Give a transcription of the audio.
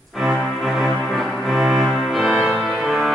(no speech)